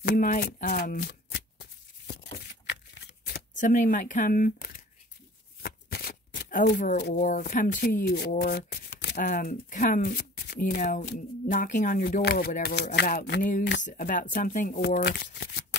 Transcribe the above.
You might, somebody might come over or come to you or come, you know, knocking on your door or whatever about news about something, or